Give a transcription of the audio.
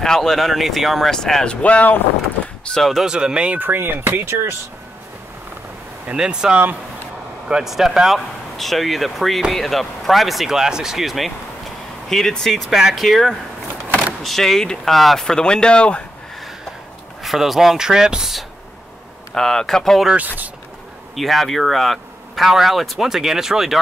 Outlet underneath the armrest as well. So those are the main premium features. And then some. Go ahead and step out, show you the privacy glass, excuse me. Heated seats back here. Shade for the window for those long trips. Cup holders. You have your power outlets. Once again, it's really dark.